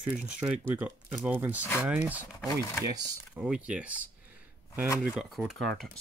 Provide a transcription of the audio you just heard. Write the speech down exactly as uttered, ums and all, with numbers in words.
Fusion Strike, we got Evolving Skies. Oh yes, oh yes. And we got a code card.